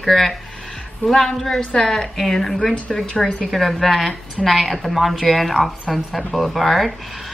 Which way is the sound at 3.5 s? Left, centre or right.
Centre.